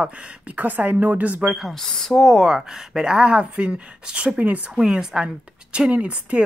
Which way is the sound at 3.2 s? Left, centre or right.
Right.